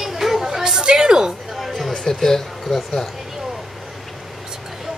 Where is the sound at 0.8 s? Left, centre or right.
Right.